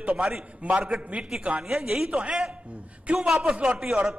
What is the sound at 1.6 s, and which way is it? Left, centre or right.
Speech, centre.